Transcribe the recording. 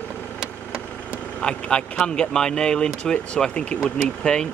I can get my nail into it, so I think it would need paint.